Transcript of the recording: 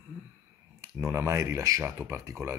Non ha mai rilasciato particolari.